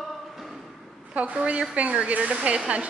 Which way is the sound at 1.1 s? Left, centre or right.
Right.